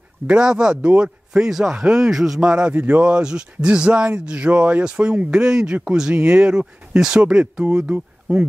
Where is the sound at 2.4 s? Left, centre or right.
Centre.